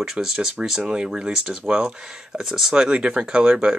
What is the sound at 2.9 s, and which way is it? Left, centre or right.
Speech, right.